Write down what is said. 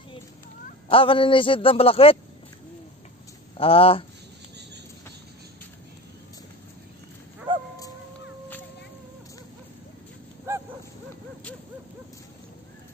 Ah, maninisid ng balakwit? Ah.